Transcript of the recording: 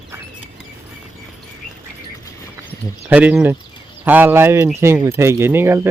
ફરીને હાલ આવીને છીંગું થઈ ગઈ. નીકળ.